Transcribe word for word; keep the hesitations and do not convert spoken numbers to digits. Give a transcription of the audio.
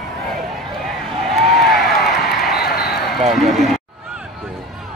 That ball got in.